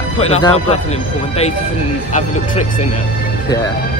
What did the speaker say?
Putting up our paddling pool and Dave can have little tricks in there. Yeah.